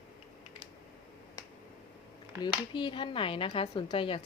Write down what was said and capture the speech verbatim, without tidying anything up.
หรือพี่ๆท่านไหนนะคะ สนใจอยาก